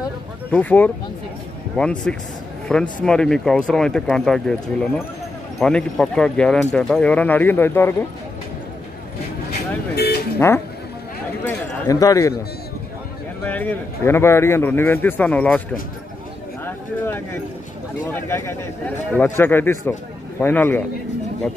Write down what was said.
2416. Friends, మరి మీకు అవసరం అయితే కాంటాక్ట్ చేయొచ్చు వీళ్ళను. పనికి పక్కా గ్యారంటీ అట. ఎవరైనా అడిగిన ఇంతవరకు? ఎంత అడిగారు? 80 అడిగినారు. నువ్వెంత ఇస్తాను లాస్ట్? లక్షకైతే ఇస్తావు ఫైనల్గా.